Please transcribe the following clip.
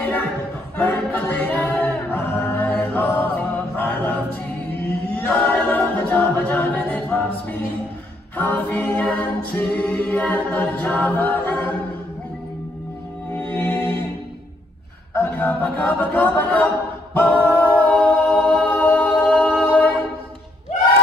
Percolator. I love tea. I love the Java Jive and it loves me. Coffee and tea and the Java and me. A cup, a cup, a cup, a cup, boy.